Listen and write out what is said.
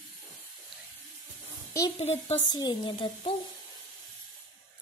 И предпоследний Дэдпул.